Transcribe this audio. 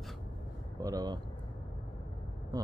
But